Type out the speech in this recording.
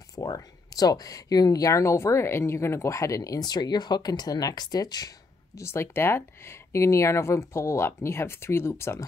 4. So you're going to yarn over and you're going to go ahead and insert your hook into the next stitch, just like that. You're going to yarn over and pull up, and you have 3 loops on the